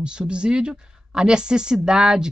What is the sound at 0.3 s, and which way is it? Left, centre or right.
Speech, right.